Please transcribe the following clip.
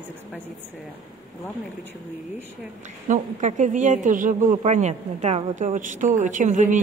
Из экспозиции главные ключевые вещи. Ну, как изъять, уже было понятно, да, вот что, чем